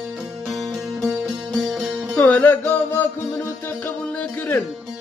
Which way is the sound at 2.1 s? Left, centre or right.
Centre.